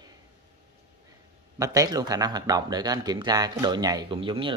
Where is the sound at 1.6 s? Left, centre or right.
Centre.